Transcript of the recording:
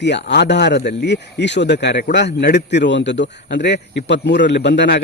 ಆಧಾರದಲ್ಲಿ ಈ ಶೋಧ ಕಾರ್ಯ ಕೂಡ ನಡೀತಿರುವಂಥದ್ದು. ಅಂದ್ರೆ 23ರಲ್ಲಿ ಬಂಧನ.